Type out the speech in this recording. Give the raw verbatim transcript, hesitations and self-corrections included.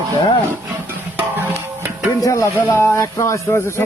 হ্যাঁ, ইনশাল্লাহ বেলা একটা বাজতে বাজতে।